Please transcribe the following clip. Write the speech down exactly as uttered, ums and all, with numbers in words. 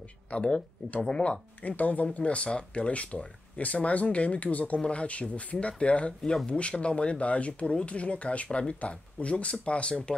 Tá bom? Então vamos lá. Então vamos começar pela história. Esse é mais um game que usa como narrativa o fim da Terra e a busca da humanidade por outros locais para habitar. O jogo se passa em um planeta.